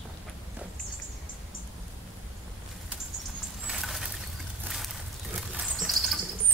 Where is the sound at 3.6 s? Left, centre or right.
Centre.